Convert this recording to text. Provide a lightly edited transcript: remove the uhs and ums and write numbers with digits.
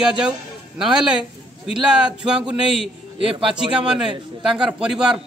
ଦିଆଯାଉ, ନହେଲେ ପିଲା ଛୁଆଙ୍କୁ ନେଇ ଏ ପାଚିକା ମାନେ ତାଙ୍କର ପରିବାର।